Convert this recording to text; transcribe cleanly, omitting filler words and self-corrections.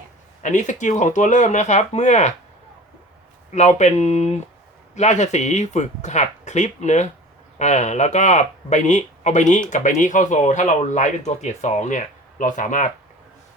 อันนี้ skill ของตัวเริ่มนะครับ เมื่อ เราเป็น ราชสีห์ฝึกหัดคลิปเนอะ แล้วก็ใบนี้เอาใบนี้กับใบนี้เข้า soul ถ้าเรา ride เป็นตัวเกรด2เนี่ย เราสามารถ